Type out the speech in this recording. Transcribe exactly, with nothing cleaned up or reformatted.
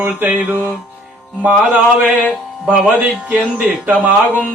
ചെയ്തു. മാതാവേ, ഭവതിക്കെന്തിഷ്ടമാകും?